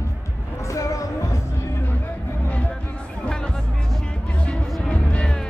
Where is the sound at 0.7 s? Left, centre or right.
Left.